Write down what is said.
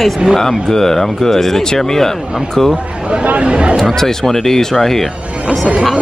I'm good. I'm good. It'll cheer me up. I'm cool. I'll taste one of these right here. That's a